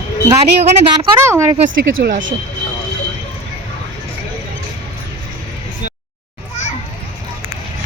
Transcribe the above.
গাড়ি ওখানে দাঁড় করাও, আর পাশ থেকে চলে আসো।